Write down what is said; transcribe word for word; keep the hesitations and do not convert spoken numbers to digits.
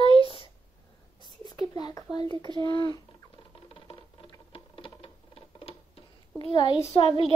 Guys, इसके black बाल दिख रहे हैं। Okay guys, so I will.